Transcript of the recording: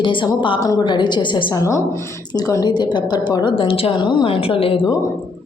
తినేసాము. పాపను కూడా రెడీ చేసేసాను. ఎందుకంటే ఇది పెప్పర్ పౌడర్ దంచాను, మా ఇంట్లో లేదు.